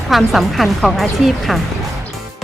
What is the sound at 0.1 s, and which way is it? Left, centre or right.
Speech, centre.